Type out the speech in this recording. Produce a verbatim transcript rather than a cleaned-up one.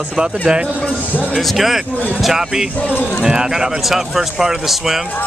Us about the day. It was good. Choppy. Yeah, kind of a tough first part of the swim.